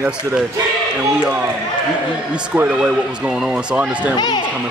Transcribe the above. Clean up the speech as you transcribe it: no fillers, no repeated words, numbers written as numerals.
Yesterday, and we squared away what was going on, so I understand where he was coming.